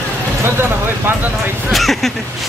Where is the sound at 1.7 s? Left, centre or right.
Centre.